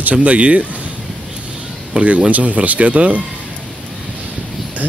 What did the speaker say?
Marxem d'aquí perquè comença a fer fresqueta.